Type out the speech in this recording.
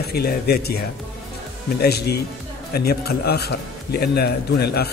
داخل ذاتها من أجل أن يبقى الآخر، لأن دون الآخر.